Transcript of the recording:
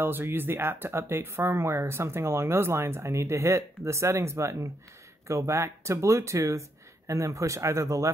Or use the app to update firmware or something along those lines, I need to hit the settings button, go back to Bluetooth, and then push either the left